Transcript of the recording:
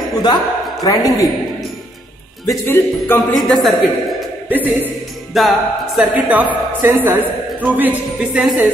To the grinding wheel, which will complete the circuit. This is the circuit of sensors through which we sense.